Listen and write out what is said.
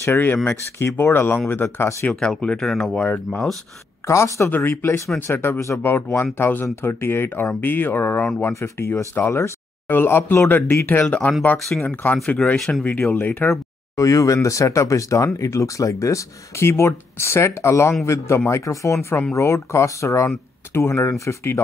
Cherry MX keyboard along with a Casio calculator and a wired mouse. Cost of the replacement setup is about 1,038 RMB or around 150 US dollars. I will upload a detailed unboxing and configuration video later. Show you when the setup is done. It looks like this. Keyboard set along with the microphone from Rode costs around $250.